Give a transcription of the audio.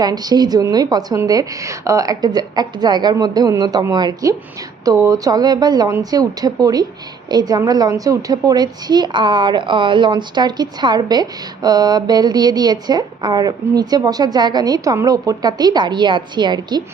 Stand সেই জন্যই পছন্দের একটা একটা জায়গার মধ্যে অন্যতম আর কি। তো চলো এবার লঞ্চে উঠে পড়ি। এই যে আমরা লঞ্চে উঠে পড়েছি, আর লঞ্চটা আর কি ছাড়বে, বেল দিয়ে দিয়েছে, আর নিচে বসার জায়গা নেই, তো আমরা ওপরটাতেই দাঁড়িয়ে আছি আর কি।